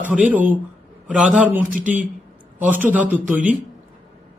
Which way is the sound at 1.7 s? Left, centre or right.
Right.